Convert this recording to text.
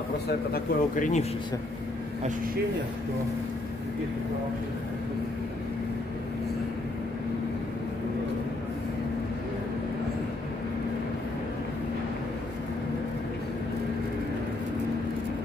Просто это такое укоренившееся ощущение, что здесь вообще.